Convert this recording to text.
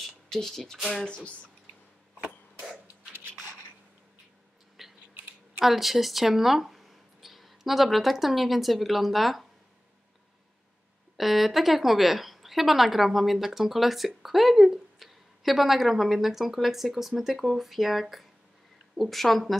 Czyścić. O Jezus. Ale dzisiaj jest ciemno. No dobra, tak to mniej więcej wygląda. Tak jak mówię, chyba nagram wam jednak tą kolekcję. Chyba nagram wam jednak tą kolekcję kosmetyków, jak uprzątnę.